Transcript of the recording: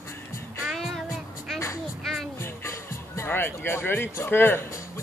I am Auntie Annie. All right, you guys ready? Prepare.